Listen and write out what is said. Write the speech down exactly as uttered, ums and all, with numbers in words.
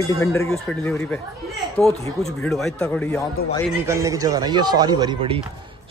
Defender की उस पर डिलीवरी पे तो थी कुछ भीड़ भाई तगड़ी। यहाँ तो भाई निकलने की जगह नहीं है, सारी भरी पड़ी।